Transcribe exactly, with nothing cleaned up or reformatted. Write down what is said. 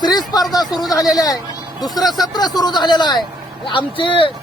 दुसरी स्पर्धा सुरू झालेली आहे, दुसरं सत्र सुरू झालेलं आहे. आमची.